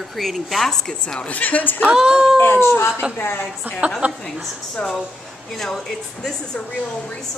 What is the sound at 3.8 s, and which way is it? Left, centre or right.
Speech, right.